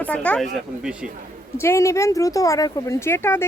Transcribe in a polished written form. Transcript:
টাকা। প্রাইস এখন বেশি। যেই নেবেন দ্রুত অর্ডার করবেন। যেটা।